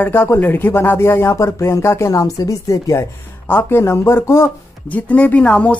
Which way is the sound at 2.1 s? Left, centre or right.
Left.